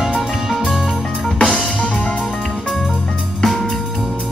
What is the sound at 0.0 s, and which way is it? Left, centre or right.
Music, centre.